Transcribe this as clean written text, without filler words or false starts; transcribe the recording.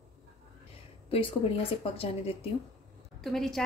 तो इसको बढ़िया से पक जाने देती हूँ। तो मेरी चाय।